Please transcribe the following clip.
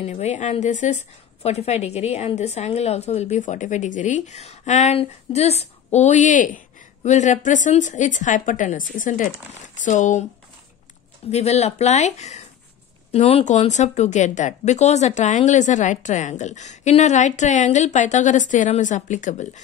Anyway, and this is 45 degree, and this angle also will be 45 degree, and this OA will represent its hypotenuse, isn't it? So we will apply known concept to get that, because the triangle is a right triangle. In a right triangle, Pythagoras theorem is applicable.